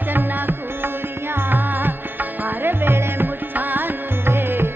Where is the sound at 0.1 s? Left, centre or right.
Right.